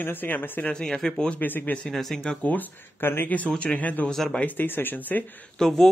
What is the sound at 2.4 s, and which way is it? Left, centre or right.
Speech, left.